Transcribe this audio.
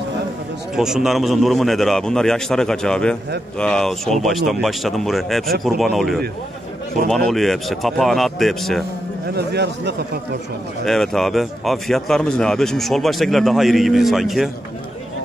Tosunlarımızın durumu nedir abi? Bunlar yaşları kaç abi? Aa, sol baştan başladım buraya. Hepsi kurban oluyor. Kurban oluyor hepsi. Kapağını attı hepsi. En az yarısında kapak var şu anda. Evet abi. Abi fiyatlarımız ne abi? Şimdi sol baştakiler daha iri gibi sanki.